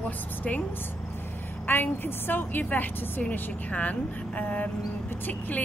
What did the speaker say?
Wasp stings, and consult your vet as soon as you can, particularly.